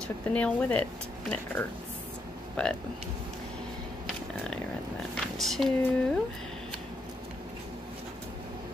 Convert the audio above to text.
Took the nail with it, and it hurts. But I read that one too.